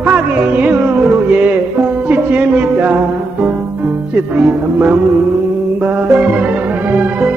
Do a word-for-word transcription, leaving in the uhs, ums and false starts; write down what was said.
ဖခင်ရင်တို့ရဲ့ချစ်ချင်းမေတ္တာဖြစ်သည်အမှန်ပါ။